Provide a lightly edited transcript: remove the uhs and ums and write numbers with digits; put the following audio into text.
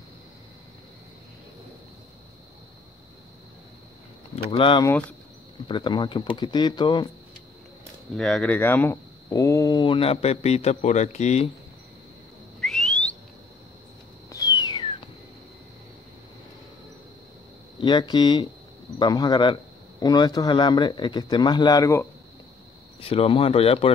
Doblamos, apretamos aquí un poquitito, le agregamos una pepita por aquí. Y aquí vamos a agarrar uno de estos alambres, el que esté más largo, y se lo vamos a enrollar por